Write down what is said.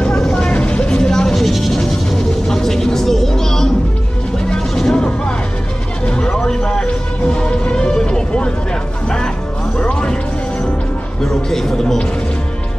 Let's get out of here. I'm taking a slow hold on. Lay down some cover fire. Where are you, Max? We went to a hornet's nest. Max, where are you? We're okay for the moment.